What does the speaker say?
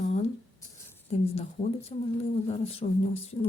Де він знаходиться, можливо, зараз, що в нього ну,